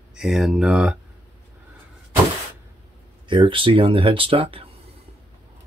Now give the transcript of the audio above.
And Eric C. on the headstock.